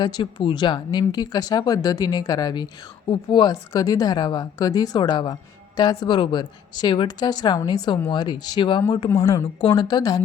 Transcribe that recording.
पूजा नेमकी कशा पद्धतीने करावी, उपवास कधी धरावा, कधी सोडावा, त्याचबरोबर शेवटच्या श्रावणी सोमवारी शिवामूठ म्हणून कोणतं धान्य.